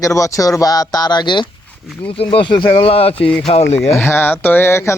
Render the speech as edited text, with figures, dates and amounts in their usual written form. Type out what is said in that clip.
আগের বছর বা তার আগে? 2-3 বছর থেকে লাগাচ্ছি খাওয়ার লেগে। হ্যাঁ, তো এখান।